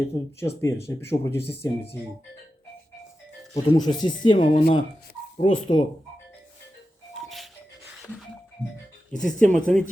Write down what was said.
Зараз перше, я пішов проти системи цієї. Тому що система, вона просто. І система — це не